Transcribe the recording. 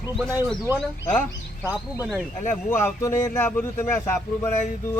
સાપરું બનાવ્યું જુઓ ને. હા. સાપરું બનાવ્યું. એટલે હું આવતો નહીં એટલે આ બધું તમે આ સાપરું બનાવી દીધું.